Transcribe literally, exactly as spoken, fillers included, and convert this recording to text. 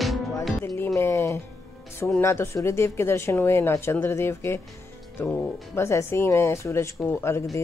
आज दिल्ली में ना तो सूर्यदेव के दर्शन हुए ना चंद्रदेव के, तो बस ऐसे ही मैं सूरज को अर्घ दे।